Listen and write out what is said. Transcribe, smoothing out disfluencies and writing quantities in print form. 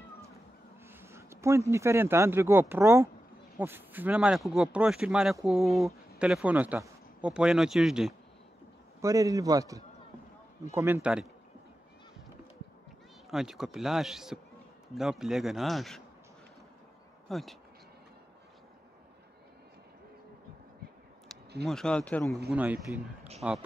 Spuneți diferența între GoPro, o filmare cu GoPro și filmarea cu telefonul ăsta, Oppo Reno 5D. Părerile voastre în comentarii. Uite copilași, să dau pe legănaș. Uite. Mă, și alții aruncă gunoaie prin apă.